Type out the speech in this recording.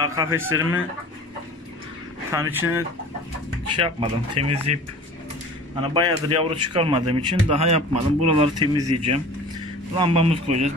Kafeslerimi tam içine şey yapmadım, temizleyip hani bayağıdır yavru çıkarmadığım için daha yapmadım. Buraları temizleyeceğim. Lambamız koyacağız.